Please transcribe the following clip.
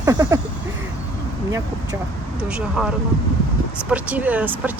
У меня курча. Дуже гарно. Спортивні.